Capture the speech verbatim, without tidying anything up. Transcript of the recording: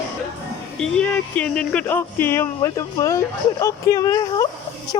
เหี้ยเกมจนกดออกเกม what the fuck กดออกเกมแล้ว